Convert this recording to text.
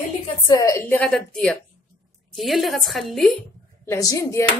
اللي غادا دير، هي اللي غتخلي العجين ديالنا.